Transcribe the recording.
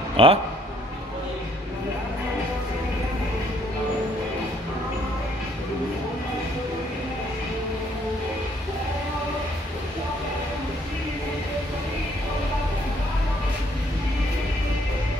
А?